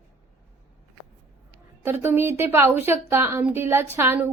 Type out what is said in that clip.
तर तुम्ही इथे पाहू शकता, आमटीला छान.